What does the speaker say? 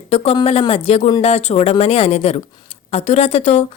కొమ్మల మధ్య గుండా చూడమని అనెదరు. అతురతతో.